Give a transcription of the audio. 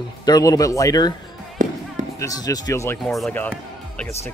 They're a little bit lighter. This just feels like more like a stick.